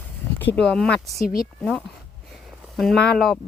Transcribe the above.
คิดว่ามัดชีวิตเนาะ มันมารอบ